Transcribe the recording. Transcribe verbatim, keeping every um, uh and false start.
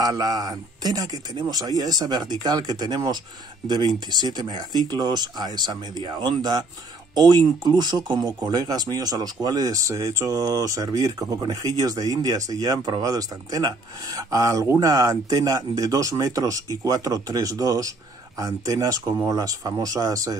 A la antena que tenemos ahí, a esa vertical que tenemos de veintisiete megaciclos, a esa media onda, o incluso como colegas míos a los cuales he hecho servir como conejillos de India si ya han probado esta antena, a alguna antena de dos metros y cuatro tres dos, antenas como las famosas eh,